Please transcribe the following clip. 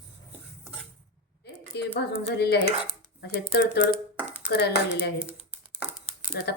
तीळ भाजून झालेले आहेत, असे तडतड करायला लागलेले आहेत. तर आता.